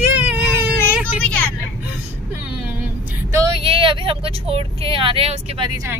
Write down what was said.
मेरे को भी जाना है। तो ये अभी हमको छोड़ के आ रहे हैं, उसके बाद ही जाएंगे।